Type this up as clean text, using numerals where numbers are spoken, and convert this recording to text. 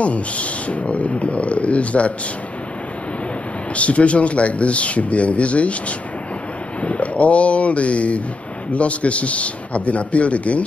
Is that situations like this should be envisaged. All the lost cases have been appealed against.